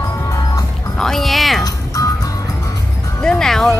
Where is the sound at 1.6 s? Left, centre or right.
Left.